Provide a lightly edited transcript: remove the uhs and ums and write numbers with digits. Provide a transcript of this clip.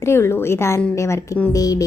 ഇത്രയേ ഉള്ളൂ. ഇതാണ് എന്റെ വർക്കിംഗ് ഡേ.